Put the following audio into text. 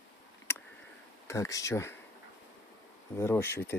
Так що вирощуйте.